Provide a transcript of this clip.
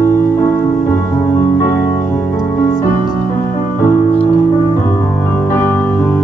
(no speech)